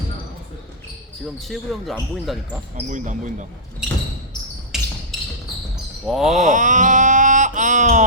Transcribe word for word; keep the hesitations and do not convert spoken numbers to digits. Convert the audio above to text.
지금 칠구 형들 안 보인다니까. 안 보인다, 안 보인다. 와. 아, 아.